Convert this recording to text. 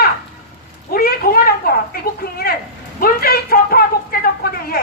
우리 공화당과 애국 국민은 문재인 좌파 독재 정권에 의해.